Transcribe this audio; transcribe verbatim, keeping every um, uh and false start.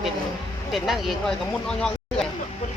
เป็นเป็นนางเอกหน่อยก็มุ่นอ้อยๆคือกัน